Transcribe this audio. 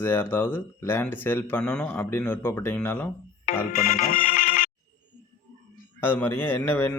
யாராவது land sale பண்ணணும் அப்படின்னு விருப்பப்பட்டீங்கனாலும் கால் பண்ணுங்கள். அது மாதிரிங்க என்ன வேணும்.